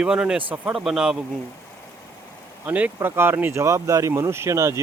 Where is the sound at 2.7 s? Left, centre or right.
Centre; by 4.8 s right.